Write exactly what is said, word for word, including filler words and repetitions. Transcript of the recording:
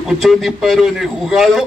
Escuchó un disparo en el juzgado.